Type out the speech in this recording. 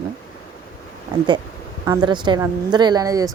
అంతే, ఆంధ్ర స్టైల్ అందరూ ఇలానే చేసుకుంటారు.